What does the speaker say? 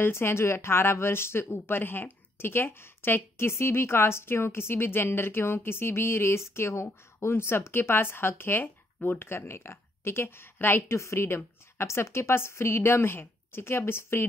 हैं जो 18 वर्ष से ऊपर हैं, ठीक है, चाहे किसी भी कास्ट के हों, किसी भी जेंडर के हों, किसी भी रेस के हों, उन सबके पास हक है वोट करने का, ठीक है। Right to freedom, अब सबके पास फ्रीडम है, ठीक है। अब इस फ्रीडम।